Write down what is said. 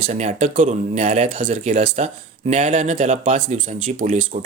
पोलिसांनी अटक करून न्यायालयात हजर केलं असता न्यायालयानं त्याला 5 दिवसांची पोलीस कोठडी.